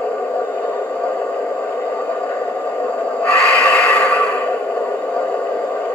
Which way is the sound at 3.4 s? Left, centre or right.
Centre.